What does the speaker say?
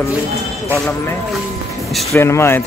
पालम में इस ट्रेन में आए थे।